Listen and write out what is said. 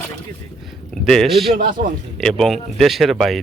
দেশ এবং দেশের বাইরে।